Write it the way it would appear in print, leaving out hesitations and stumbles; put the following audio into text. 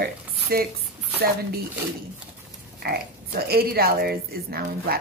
6, 70, 80. All right, so $80 is now in black.